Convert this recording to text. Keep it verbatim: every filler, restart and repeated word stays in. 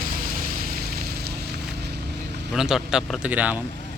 ഇവിടെ തൊട്ടപ്പുറത്ത് ഗ്രാമം.